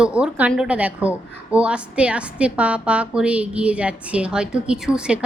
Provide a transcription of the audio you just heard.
তো ওর কাণ্ডটা দেখো, ও আস্তে আস্তে পা পা করে এগিয়ে যাচ্ছে, হয়তো কিছু শেখা।